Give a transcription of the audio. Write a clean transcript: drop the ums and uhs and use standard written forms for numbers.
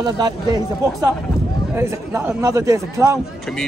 Another day he's a boxer. Another day he's a clown.